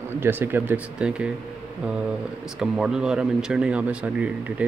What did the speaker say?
जैसे कि आप देख सकते हैं कि इसका मॉडल वगैरह मेंशन है यहाँ पे सारी डिटेल।